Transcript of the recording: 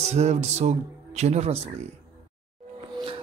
Served so generously.